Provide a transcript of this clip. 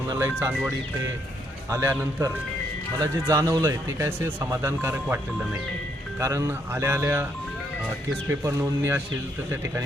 रुग्णालय चांदवड इथे आल्यानंतर मला जे जाणवलं आहे ते काय असे समाधानकारक वाटलेलं नाही. कारण आल्या आल्या केस पेपर नोंदणी असेल तर त्या ठिकाणी.